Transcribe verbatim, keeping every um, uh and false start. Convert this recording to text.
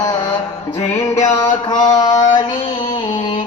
झेंड्याखाली.